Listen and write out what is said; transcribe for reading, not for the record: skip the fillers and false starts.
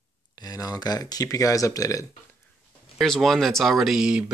And I'll keep you guys updated. Here's one that's already